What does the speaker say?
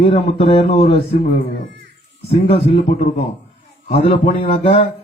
வீரமுத்தரையர்னு ஒரு சிங்கம் சில்லு போட்டிருக்கோம். அதுல போனீங்கன்னாக்கா